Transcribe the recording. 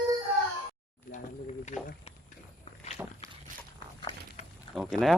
Okay na yan.